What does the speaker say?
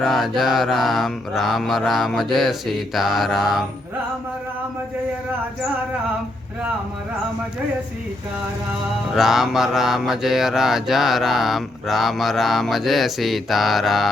Raja Ram Rama Rama Jaya Sitaram. Rama Rama Jaya Raja Ram Rama Rama Jaya Sitaram. Rama Rama Jaya Raja Ram Rama Rama Jaya Sitaram.